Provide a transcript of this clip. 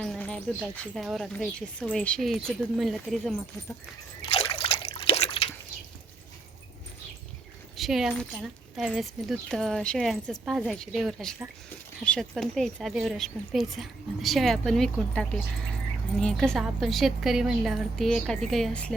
नाही दुधाची गावरान गाईची सवय, शेळीचं दूध म्हणलं तरी जमत होतं. शेळ्या होत्या ना त्यावेळेस मी दूध शेळ्यांचंच पाजायचे देवराजला. हर्षद पण प्यायचा, देवराज पण प्यायचा. आता शेळ्या पण विकून टाकल्या. आणि कसं आपण शेतकरी म्हणल्यावरती एखादी गाई असल्या.